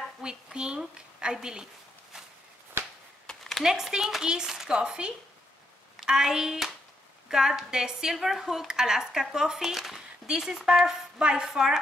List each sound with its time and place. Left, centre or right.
0.2 s a woman's voice: centre
2.8 s a sound: centre
3.5 s a woman's voice: centre